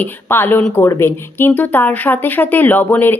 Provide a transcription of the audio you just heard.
পালন করবেন, কিন্তু তার সাথে সাথে লবণের।